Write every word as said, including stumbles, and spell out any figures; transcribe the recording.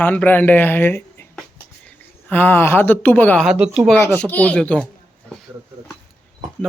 छान ब्रँड आहे. हा हा दत्तू बघा, हा दत्तू बघा कसं पोज देतो.